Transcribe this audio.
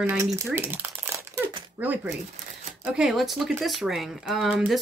93. Really pretty. Okay, let's look at this ring. This